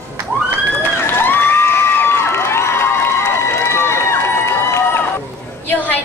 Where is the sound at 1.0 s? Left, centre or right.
Left.